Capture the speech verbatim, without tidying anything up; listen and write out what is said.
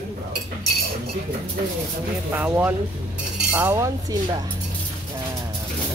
Ini pawon, pawon Simbah. Nah.